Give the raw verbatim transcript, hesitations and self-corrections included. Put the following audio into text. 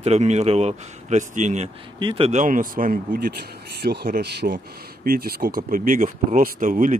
Травмировал растение. И тогда у нас с вами будет все хорошо. Видите, сколько побегов просто вылетело.